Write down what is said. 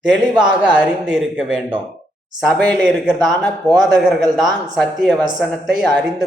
தெளிவாக அறிந்து இருக்க வேண்டும். சபையில் இருக்கிறதான போதகர்கள் தான் சத்திய வசனத்தை அறிந்து.